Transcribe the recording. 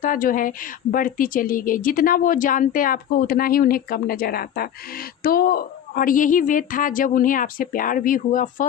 जो है बढ़ती चली गई। जितना वो जानते आपको उतना ही उन्हें कम नज़र आता। तो और यही वे था जब उन्हें आपसे प्यार भी हुआ।